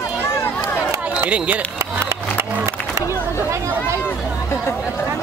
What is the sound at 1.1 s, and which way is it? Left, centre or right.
Speech, centre.